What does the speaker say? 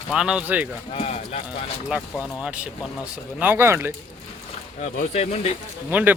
पानावचं आहे का? लाख पानव, 850 रुपये. नाव काय म्हटले? भाऊसाहेब मुंडे. मुंडे.